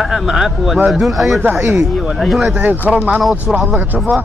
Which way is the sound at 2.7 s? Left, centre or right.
Right.